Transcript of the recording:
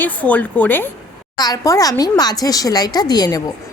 Fold করে তারপর আমি মাঝের সেলাইটা দিয়ে নেব।